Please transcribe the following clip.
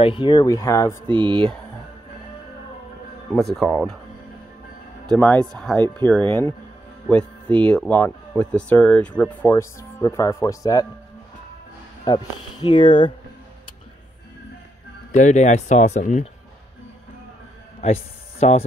Right here we have the, what's it called? Demise Hyperion with the Surge Ripfire Force set. Up here, the other day I saw something.